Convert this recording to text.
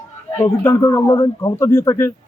তৌফিক দান করে, আল্লাহ যেন ক্ষমতা দিয়ে থাকে।